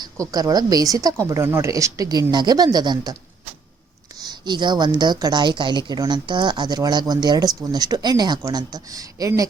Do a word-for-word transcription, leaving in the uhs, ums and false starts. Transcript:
Cooker ಒಳಗೆ ಬೇಯಿಸಿ ತಗೊಂಬಿಡೋಣ. ನೋಡಿರಿ ಎಷ್ಟು ಗಿಣ್ಣಾಗೆ ಬಂದದಂತ. ಈಗ ಒಂದು ಕಡಾಯಿ ಕಾಯ್ಲಿಕ್ಕೆ ಇಡೋಣಂತ. ಅದರೊಳಗೆ ಒಂದು ಎರಡು ಸ್ಪೂನಷ್ಟು ಎಣ್ಣೆ ಹಾಕೋಣಂತ. ಎಣ್ಣೆ.